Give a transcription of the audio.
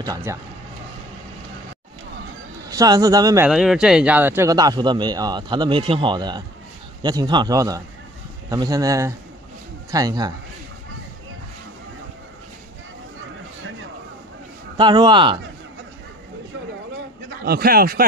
涨价。上一次咱们买的就是这一家的这个大叔的煤啊，他的煤挺好的，也挺抗烧的。咱们现在看一看，大叔啊，快快。